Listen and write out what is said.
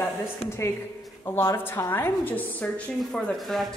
This can take a lot of time just searching for the correct